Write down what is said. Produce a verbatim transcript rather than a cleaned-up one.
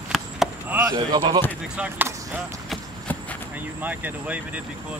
Ah, Up, up, up. That's it, exactly. Yeah. And you might get away with it because.